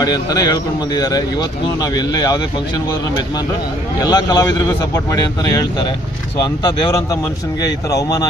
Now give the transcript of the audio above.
ಮಾಡಿ ಅಂತಾನೆ ಹೇಳ್ಕೊಂಡು ಬಂದಿದ್ದಾರೆ. ಇವತ್ತಿಗೂ ನಾವು ಎಲ್ಲೇ ಯಾವುದೇ ಫಂಕ್ಷನ್ಗೆ ಹೋದ್ರೆ ನಮ್ಮ ಯಜಮಾನರು ಎಲ್ಲಾ ಕಲಾವಿದರಿಗೂ ಸಪೋರ್ಟ್ ಮಾಡಿ ಅಂತಾನೆ ಹೇಳ್ತಾರೆ. ಸೊ ಅಂತ ದೇವರಂತ ಮನುಷ್ಯನ್ಗೆ ಈ ತರ ಅವಮಾನ.